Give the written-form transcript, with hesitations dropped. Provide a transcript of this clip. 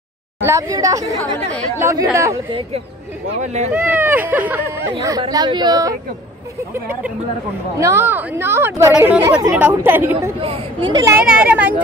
Love you ഡാ, love you ഡാ, love you. No no, കൊച്ചിന് ഡൗട്ടായിരിക്കും. നിന്റെ ലൈൻ ആരാ?